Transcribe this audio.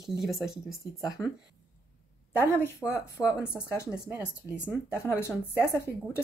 Ich liebe solche Justizsachen. Dann habe ich vor uns das Rauschen des Meeres zu lesen. Davon habe ich schon sehr, sehr viel Gutes.